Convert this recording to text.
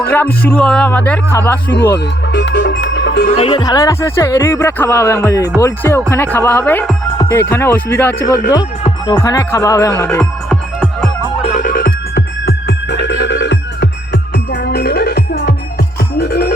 Programme শুরু হবে, আমাদের খাবার শুরু হবে। এই যে ঢালাই রাস্তা হচ্ছে, এরই উপরে খাওয়া হবে আমাদের। বলছে ওখানে খাওয়া হবে, তো এখানে অসুবিধা হচ্ছে বলতো, তো ওখানে খাওয়া হবে আমাদের। Download from DJ.